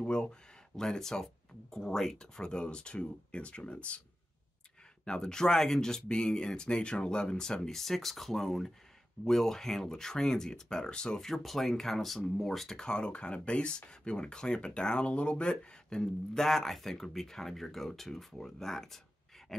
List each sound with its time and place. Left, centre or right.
0.0 s speech: centre
5.0 s speech: centre